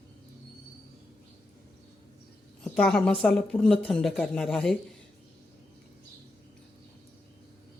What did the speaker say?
आता हा मसाला पूर्ण थंड करणार आहे.